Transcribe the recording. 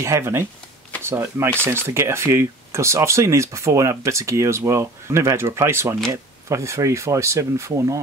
Have any, so it makes sense to get a few, because I've seen these before in other bits of gear as well. I've never had to replace one yet. 535749.